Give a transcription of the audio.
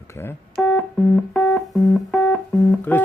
이렇게. 그래서.